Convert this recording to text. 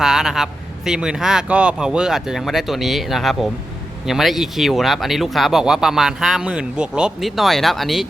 ค้านะครับ 45,000 ก็ power อาจจะยังไม่ได้ตัวนี้นะครับผมยังไม่ได้ EQ นะครับ อันนี้ลูกค้าบอกว่าประมาณ 50,000 บวกลบนิดหน่อยนะครับ อันนี้